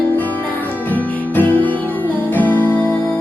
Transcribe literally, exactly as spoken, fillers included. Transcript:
นานๆอย่างนี้เลย